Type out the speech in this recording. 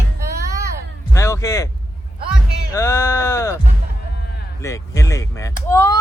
เออ ไหนโอเค โอเค เออ เหล็กเห็นเหล็กไหม โอ้